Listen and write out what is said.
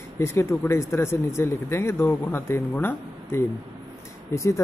इसके टुकड़े इस तरह से नीचे लिख देंगे 2 गुणा 3 गुणा 3। इसी तरह।